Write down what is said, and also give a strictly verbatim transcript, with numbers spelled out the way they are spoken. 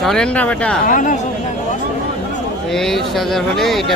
ধরেন না বেটা, তেইশ হাজার হলে এটা।